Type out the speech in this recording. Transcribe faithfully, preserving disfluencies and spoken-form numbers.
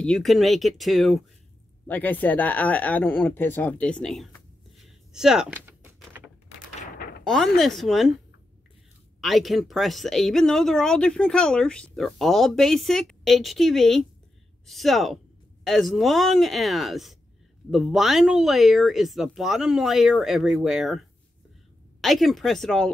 You can make it too. Like I said, I, I, I don't want to piss off Disney. So, on this one, I can press, even though they're all different colors, they're all basic H T V. So, as long as the vinyl layer is the bottom layer everywhere, I can press it all.